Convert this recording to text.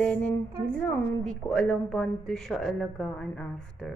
Then, yun lang. Hindi ko alam paano to siya alagaan after.